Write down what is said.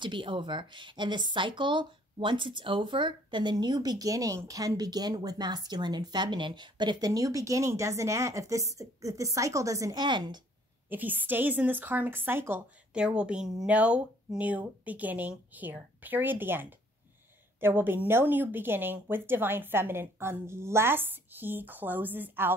To be over. And this cycle, once it's over, then the new beginning can begin with masculine and feminine. But if the new beginning doesn't end, if this cycle doesn't end, if he stays in this karmic cycle, there will be no new beginning here. Period. The end. There will be no new beginning with divine feminine unless he closes out.